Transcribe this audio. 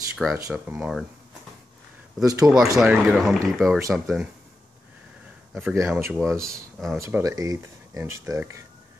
Scratched up and marred. But this toolbox liner you can get at Home Depot or something. I forget how much it was. It's about an 1/8 inch thick.